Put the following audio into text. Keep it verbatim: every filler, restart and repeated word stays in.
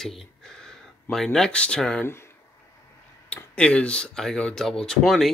My next turn is I go double twenty.